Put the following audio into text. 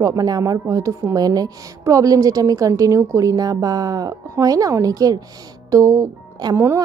মানে আমার হয়তো মানে প্রবলেম যেটা আমি কন্টিনিউ করি না, বা হয় না অনেকের, তো এমনও।